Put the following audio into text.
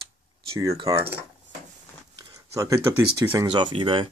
to your car. So I picked up these two things off eBay.